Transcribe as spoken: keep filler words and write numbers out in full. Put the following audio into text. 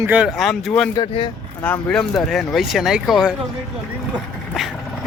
આમ જુવાનગઢ છે અને આમ વિડમદર છે ને વૈસે નાખ્યો છે.